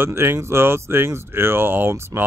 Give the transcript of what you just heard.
Things, those things do.